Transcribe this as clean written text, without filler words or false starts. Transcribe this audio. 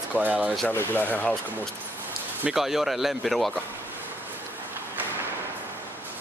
Jatkoajalla, niin se oli kyllä ihan hauska muisto. Mikä on Joren lempiruoka?